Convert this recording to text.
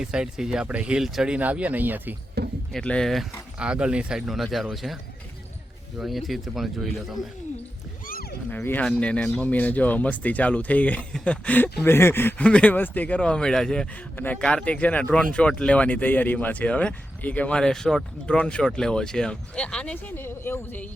સાઈડથી જે આપણે હિલ ચડીને આવીએ ને અહીંયાથી, એટલે આગળની સાઈડનો નજારો છે. જો અહીંયાથી પણ જોઈ લો તમે. અને વિહાનને ને મમ્મીને જો મસ્તી ચાલુ થઈ ગઈ, બે બે મસ્તી કરવા મળ્યા છે. અને કાર્તિક છે ને ડ્રોન શોટ લેવાની તૈયારીમાં છે હવે. એ કે મારે ડ્રોન શોટ લેવો છે એમ. એ આને છે ને એવું છે.